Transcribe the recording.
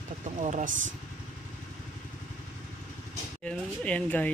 3 oras. Ayan guys.